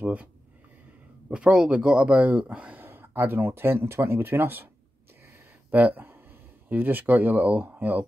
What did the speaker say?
We've probably got about, I don't know, 10 to 20 between us. But you've just got your little